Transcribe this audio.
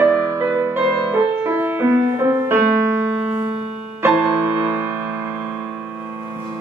(no speech)